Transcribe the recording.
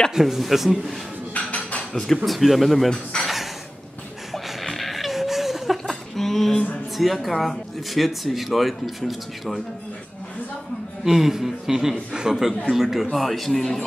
Wir sind essen. Es gibt wieder Menemen. Circa 40 Leuten, 50 Leuten. Perfekt, die Mitte. Ah, ich nehme mich